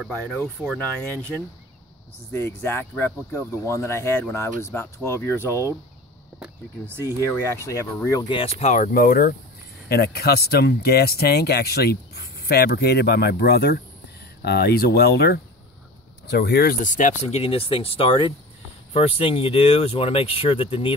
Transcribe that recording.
By an 049 engine. This is the exact replica of the one that I had when I was about 12 years old. You can see here we actually have a real gas-powered motor and a custom gas tank actually fabricated by my brother. He's a welder. So here's the steps in getting this thing started. First thing you do is you want to make sure that the needle